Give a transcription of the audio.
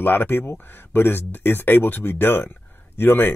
A lot of people, but it's able to be done. You know what I mean?